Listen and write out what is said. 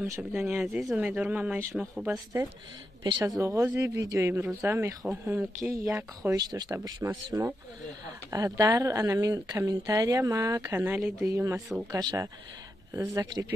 Тамошобинони азиз, умедворам, ҳамаи шумо хуб ҳастед. Пеш аз оғози видеои имрӯза мехоҳам, ки як хоҳиш дошта бошам аз шумо. Дар анамин комментария ма канали дуюма ссылкаша закрепить.